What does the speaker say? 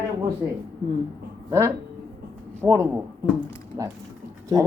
বসে হ্যাঁ পড়বো, ব্যাস। ঠিক।